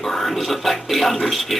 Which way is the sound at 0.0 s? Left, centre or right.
Centre.